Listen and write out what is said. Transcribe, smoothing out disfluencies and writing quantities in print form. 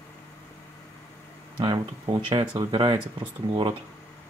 А и вот тут получается, выбираете просто город.